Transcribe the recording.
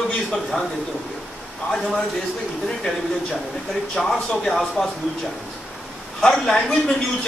भी इस पर ध्यान देते होंगे। आज हमारे देश में इतने टेलीविजन चैनल हैं, करीब 400 के आसपास न्यूज चैनल, हर लैंग्वेज में न्यूज।